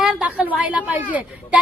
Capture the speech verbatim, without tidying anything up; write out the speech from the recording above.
दाखल व्हायला पाहिजे.